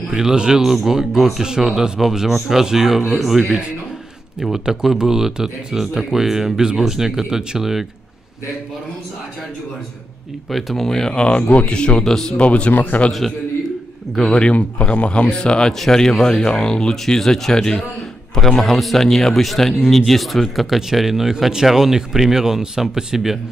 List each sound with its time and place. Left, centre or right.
0.1 s speech: centre
10.5 s speech: centre
12.0 s speech: centre
12.4 s a man's voice: left
14.1 s speech: centre
14.4 s speech: left
18.6 s speech: centre